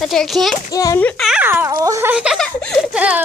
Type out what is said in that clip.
But I can't get ow.